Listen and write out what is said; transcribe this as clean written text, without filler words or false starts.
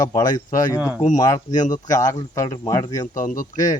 ಭಾಳ ಇತ್ತು. ಇದಕ್ಕೂ ಮಾಡ್ತೀನಿ ಅಂದದ್ಕೆ ಆಗ್ಲಿ ತಡ್ರಿ ಮಾಡ್ರಿ ಅಂತ ಅಂದದ್ಕೆ.